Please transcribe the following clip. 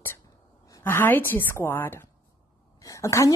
Hi T Squad. Can